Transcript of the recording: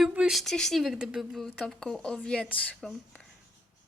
Byłby szczęśliwy, gdyby był taką owieczką.